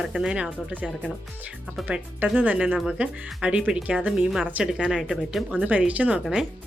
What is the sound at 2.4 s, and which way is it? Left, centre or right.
A woman's voice, right.